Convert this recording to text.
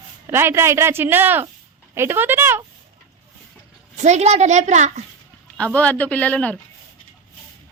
Right right రా చిన్ను, ఎటు పోతున్నావు? Cycle auto లేపురా. అబ్బో వద్దు, పిల్లలు ఉన్నారు.